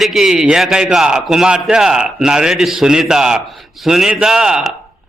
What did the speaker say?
ఏకైక కుమార్తె నర్రెడ్డి సునీత. సునీత.